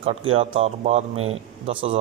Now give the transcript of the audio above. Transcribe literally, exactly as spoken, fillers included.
Cut गया था और बाद में दस हज़ार।